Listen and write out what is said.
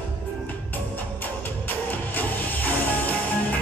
(no speech)